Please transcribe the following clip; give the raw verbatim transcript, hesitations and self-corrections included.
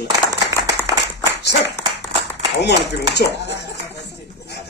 அவமானத்தின் உச்சம்.